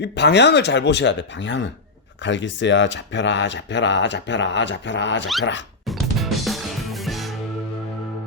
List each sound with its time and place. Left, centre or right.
0.0 s speech: left
5.9 s music: centre